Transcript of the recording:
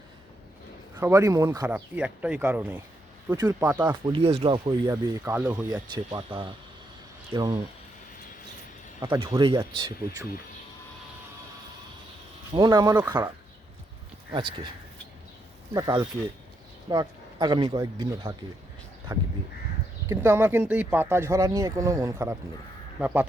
সবারই মন খারাপ এই একটাই কারণে, প্রচুর পাতা ফলিয়েজ ড্রপ হয়ে যাবে, কালো হয়ে যাচ্ছে পাতা এবং পাতা ঝরে যাচ্ছে প্রচুর। মন আমারও খারাপ আজকে বা কালকে বা আগামী কয়েকদিনও থাকবে, কিন্তু আমার কিন্তু এই পাতা ঝরা নিয়ে কোনো মন খারাপ নেই বা পাতা।